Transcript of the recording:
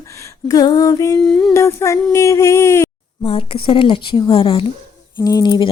గోవింద సన్నిధి. మార్గశిర లక్ష్మీవారాలు నేను ఈ విధంగా.